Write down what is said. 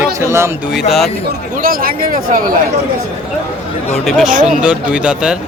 দেখছিলাম দুই দাঁত, গরুটি বেশ সুন্দর, দুই দাঁতের।